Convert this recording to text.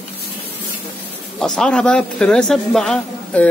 اسعارها بقى بتتناسب مع.